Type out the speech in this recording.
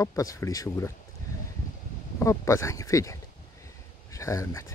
Hopp, az föl is ugrott. Hopp, az annyi, figyeld! És helmet.